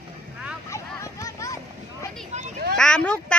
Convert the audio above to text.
ตามลูกต